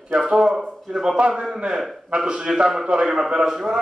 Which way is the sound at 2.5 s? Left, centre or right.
Centre.